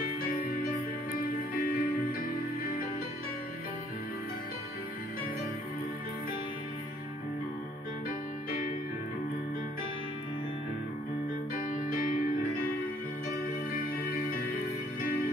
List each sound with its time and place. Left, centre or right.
1.5 s music: left
8.5 s music: left